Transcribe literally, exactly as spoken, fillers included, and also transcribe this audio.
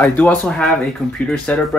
I do also have a computer setup.